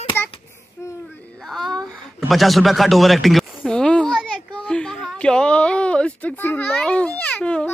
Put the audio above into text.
50 रुपया cut over acting. वो देखो वो पहाड़। क्या? अस्तगफिरुल्लाह।